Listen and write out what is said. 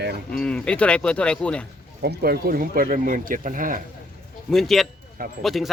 ง อันนี้เท่าไหร่เปิดเท่าไหร่คู่เนี่ย ผมเปิดคู่นี้ผมเปิดไป17,500 17,000 ครับผม บ่ถึง